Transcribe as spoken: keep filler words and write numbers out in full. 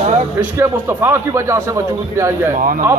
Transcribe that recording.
इश्क मुस्तफ़ा की वजह से वजूद में आई है। अब।